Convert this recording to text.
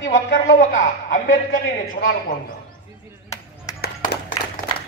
ఒక్కరిలో ఒక అంబేద్కర్ని నేను చూడాలనుకుంటున్నాను.